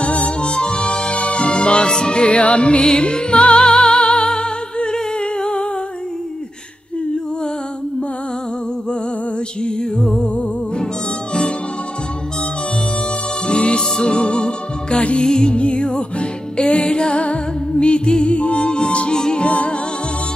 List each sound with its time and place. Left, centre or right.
0.0 s harmonica: left
0.4 s harmonica: left
1.2 s music: left
13.5 s music: left
15.5 s music: left
18.3 s music: left
19.1 s music: left
19.4 s music: left